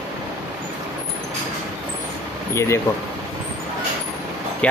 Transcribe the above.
ये देखो। क्या।